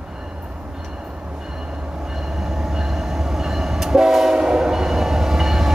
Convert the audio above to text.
(no speech)